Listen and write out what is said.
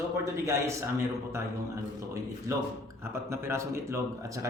So for today guys, meron po tayong lutuin itlog. Apat na pirasong itlog at saka